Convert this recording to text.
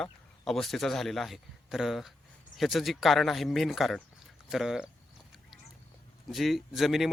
अवस्थेचा झालेला आहे. तर ह्याचं जे कारण आहे, मेन कारण, तर जी जमिनीमध्ये.